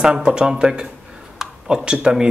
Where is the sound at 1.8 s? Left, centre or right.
Centre.